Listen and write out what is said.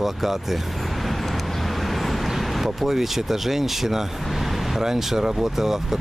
Плакаты. Попович — это женщина, раньше работала в